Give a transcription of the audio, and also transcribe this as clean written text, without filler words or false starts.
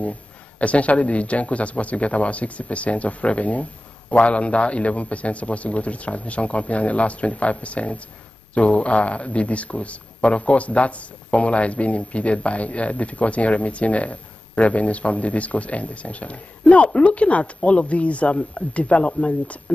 Essentially, the GenCos are supposed to get about 60% of revenue, while under 11% is supposed to go to the transmission company and the last 25% to the discos. But of course, that formula is being impeded by difficulty in remitting revenues from the discos end, essentially. Now, looking at all of these development